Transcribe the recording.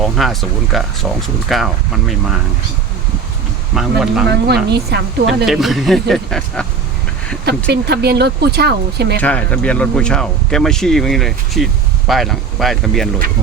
250กับ209มันไม่มาไง มางวดหลัง มางวดนี้สามตัวเลย เต็ม เป็นทะเบียนรถผู้เช่าใช่ไหมคะ ใช่ทะเบียนรถผู้เช่า แกมาชี้อย่างนี้เลยชี้ป้ายหลังป้ายทะเบียนรถ